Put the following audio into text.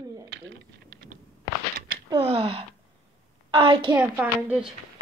I can't find it.